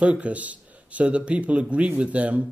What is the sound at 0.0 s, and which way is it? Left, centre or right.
Speech, centre.